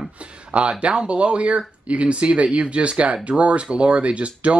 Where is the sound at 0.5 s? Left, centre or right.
Right.